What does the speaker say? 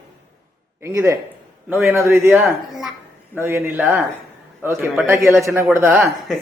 ಹೆಂಗಿದೆ? ನೋವು ಏನಾದರೂ ಇದೆಯಾ? ನೋವು ಏನಿಲ್ಲ. ಓಕೆ, ಪಟಾಕಿ ಎಲ್ಲ ಚೆನ್ನಾಗಿ ಹೊಡೆದ?